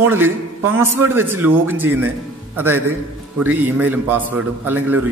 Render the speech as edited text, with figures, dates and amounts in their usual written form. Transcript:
ഫോണിൽ പാസ്വേഡ് വെച്ച് ലോഗിൻ ചെയ്യുന്ന, അതായത് ഒരു ഇമെയിലും പാസ്വേഡും അല്ലെങ്കിൽ ഒരു